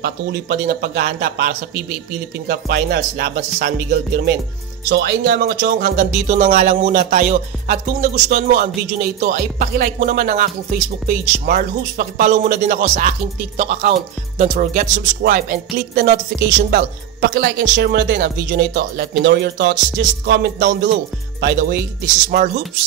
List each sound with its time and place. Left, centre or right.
0.0 s speech: right
4.8 s speech: right
13.6 s music: right
14.4 s speech: right